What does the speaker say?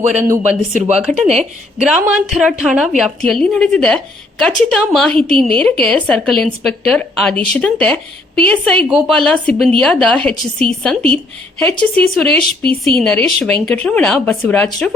ಮೂವರನ್ನು ಬಂಧಿಸಿರುವ ಘಟನೆ ಗ್ರಾಮಾಂತರ ಠಾಣಾ ವ್ಯಾಪ್ತಿಯಲ್ಲಿ ನಡೆದಿದೆ. ಖಚಿತ ಮಾಹಿತಿ ಮೇರೆಗೆ ಸರ್ಕಲ್ ಇನ್ಸ್ಪೆಕ್ಟರ್ ಆದೇಶದಂತೆ PSI Gopala, ಸಿಬ್ಬಂದಿಯಾದ HC Sandeep, HC Suresh, PC Naresh, Venkataramana, Basavaraj.